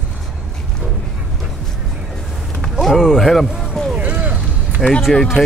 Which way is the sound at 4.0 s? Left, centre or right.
Right.